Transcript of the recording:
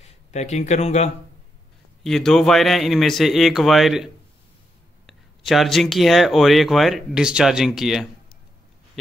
Packing करूँगा। ये दो वायर हैं, इनमें से एक वायर चार्जिंग की है और एक वायर डिस्चार्जिंग की है।